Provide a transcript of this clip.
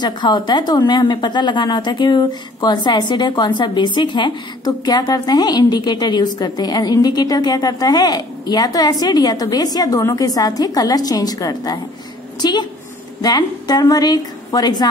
रखा होता है तो उनमें हमें पता लगाना होता है कि कौन सा एसिड है, कौन सा बेसिक है। तो क्या करते हैं, इंडिकेटर यूज करते हैं। इंडिकेटर क्या करता है, या तो एसिड या तो बेस या दोनों के साथ ही कलर चेंज करता है, ठीक है। Then turmeric for example.